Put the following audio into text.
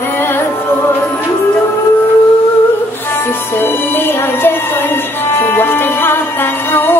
For you. You certainly are different to what they have back home.